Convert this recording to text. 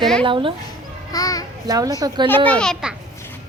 त्याला लावलं? हा. लावलं का कलर? हे पा.